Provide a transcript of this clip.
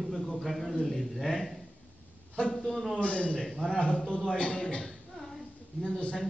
ಬೇಕು ಕನ್ನಡದಲ್ಲಿ ಇದ್ರೆ ಹತ್ತು ನೋಡಿ ಅಂದ್ರೆ ಮರ ಹತ್ತೋದು ಆಯ್ತಾ ಇದೆ. ಇನ್ನೊಂದು.